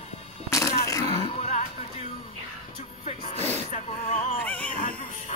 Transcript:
I learned what I could do to fix things that were wrong. I grew.